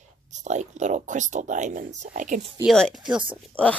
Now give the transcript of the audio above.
It's like little crystal diamonds. I can feel it. It feels so, ugh.